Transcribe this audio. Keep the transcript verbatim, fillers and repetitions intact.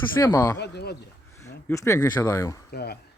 Już nie ma. Ładnie, ładnie. Już pięknie siadają. Tak.